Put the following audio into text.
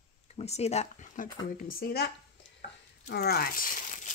Can we see that? Hopefully we can see that. All right.